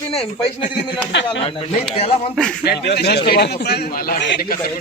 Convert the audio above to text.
नाही, पैसे नाही दिले मी. नाही, त्याला म्हणतो. मला वाटतं.